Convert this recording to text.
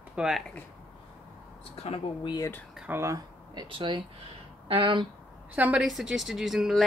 Black. It's kind of a weird colour actually. Somebody suggested using